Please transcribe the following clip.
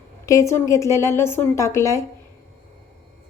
ठेचून घेतलेला लसूण टाकलाय.